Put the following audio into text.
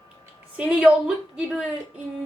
Seni yolluk gibi.